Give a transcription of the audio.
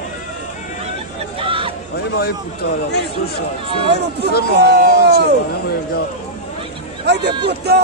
A ima i puta, slušaj, crno hajvanče, pa ne možeš ga. Ajde puta!